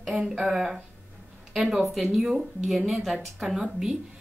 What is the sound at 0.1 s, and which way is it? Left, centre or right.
Speech, centre.